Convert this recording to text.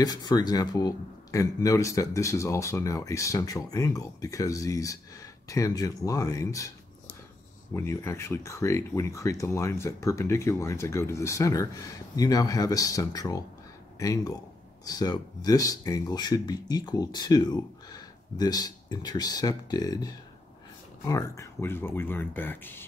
If, for example, and notice that this is also now a central angle because these tangent lines, when you create the lines, that perpendicular lines that go to the center, you now have a central angle. So this angle should be equal to this intercepted arc, which is what we learned back